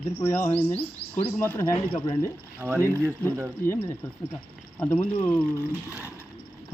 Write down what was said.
ఇద్దరికి వివాహం అయిందని, కొడుకు మాత్రం హ్యాండిక్యాప్డ్ అండి. వారు ఏం చేస్తుంటారు? ఏం లేదు ప్రస్తుతం. అంతకుముందు.